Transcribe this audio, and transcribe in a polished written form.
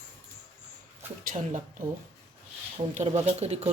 खूप छान लागतो. खाऊन तर बघा कधी करून.